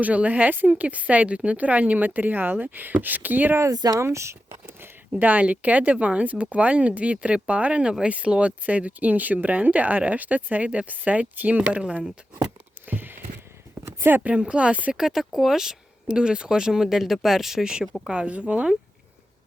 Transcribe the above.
Дуже легесенькі, все йдуть натуральні матеріали, шкіра, замш. Далі Keds Vans, буквально 2-3 пари на весь лот, це йдуть інші бренди, а решта це йде все Timberland. Це прям класика також. Дуже схожа модель до першої, що показувала.